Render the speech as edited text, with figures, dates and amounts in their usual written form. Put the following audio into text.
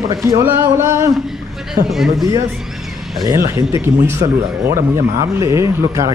Por aquí, hola, hola. Buenos días. Ya ven, la gente aquí muy saludadora, muy amable, ¿eh? Lo